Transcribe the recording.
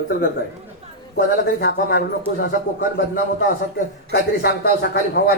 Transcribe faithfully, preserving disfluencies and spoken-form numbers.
करताय. कोणाला तरी थापा मारू नकोस, असा कोकण बदनाम होता, असा ते काहीतरी सांगता सकाळी फवार.